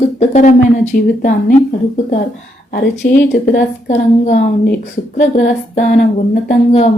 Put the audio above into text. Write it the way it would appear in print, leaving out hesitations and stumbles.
సుఖకరమైన జీవితాన్ని గడుపుతారు. అరచేయి చతురస్కరంగా ఉండి శుక్రగ్రహస్థానం ఉన్నతంగా.